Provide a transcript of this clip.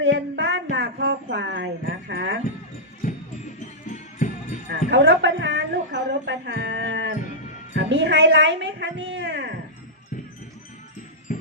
เรียนบ้านนาข้อควายนะคะ เคารพประธานลูกเคารพประธาน มีไฮไลท์ไหมคะเนี่ย